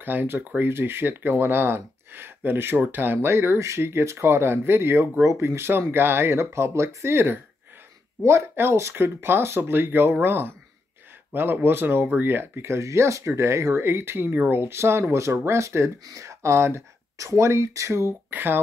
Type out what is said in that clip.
kinds of crazy shit going on. Then a short time later, she gets caught on video groping some guy in a public theater. What else could possibly go wrong? Well, it wasn't over yet, because yesterday her 18-year-old son was arrested on 22 counts.